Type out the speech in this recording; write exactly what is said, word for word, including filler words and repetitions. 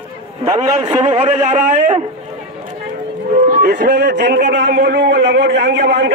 दंगल शुरू होने जा रहा है। इसमें मैं जिनका नाम बोलूं वो लंगोट जांगिया बांध।